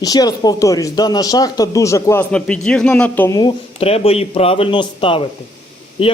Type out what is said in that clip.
І ще раз повторюсь, дана шахта дуже класно підігнана, тому треба її правильно ставити. І